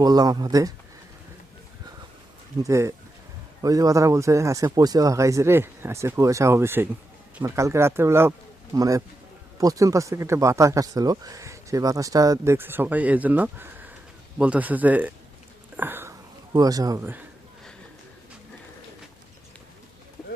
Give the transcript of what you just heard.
বললাম আপনাদের যে ওই যে কথাটা বলছে, আজকে পয়সা ভাগাইছে রে, আজকে কুয়াশা হবে সেই। মানে কালকে রাত্রেবেলা মানে পশ্চিম পাশ থেকে একটা বাতাস আসছিল, সেই বাতাসটা দেখছে সবাই, এই জন্য বলতেছে যে কুয়াশা হবে।